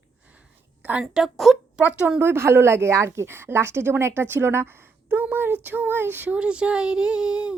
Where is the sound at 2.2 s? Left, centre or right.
Right.